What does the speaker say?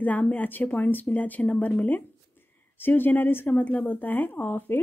Exam में अच्छे points मिले, अच्छे नंबर मिले। सुई जेनरिस का मतलब होता है ऑफ।